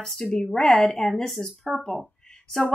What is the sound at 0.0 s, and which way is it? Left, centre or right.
Speech, centre.